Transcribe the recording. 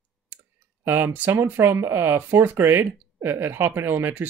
Someone from fourth grade at Hoppin Elementary